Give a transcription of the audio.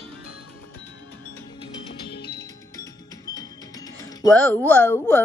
Whoa, whoa, whoa.